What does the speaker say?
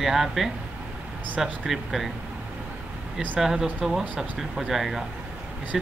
यहाँ पे सब्सक्राइब करें। इस तरह से दोस्तों वो सब्सक्राइब हो जाएगा। इसी।